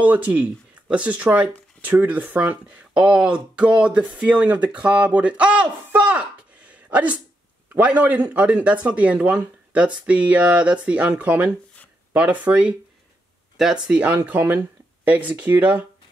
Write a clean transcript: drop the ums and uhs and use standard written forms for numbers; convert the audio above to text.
Quality. Let's just try two to the front. Oh, God, the feeling of the cardboard. Oh, fuck! I just... Wait, no, I didn't. I didn't. That's not the end one. That's the uncommon. Butterfree. That's the uncommon. Exeggutor.